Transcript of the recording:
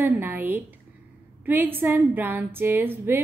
Night, twigs and branches.